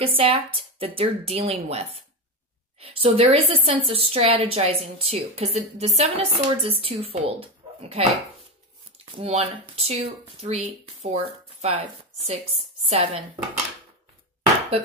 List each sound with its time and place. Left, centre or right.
0.0 s a woman's voice: right